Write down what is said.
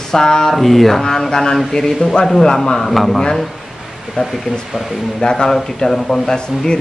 Besar, tangan kanan kiri itu, waduh lama. Mendingan kita bikin seperti ini. Nah, kalau di dalam kontes sendiri.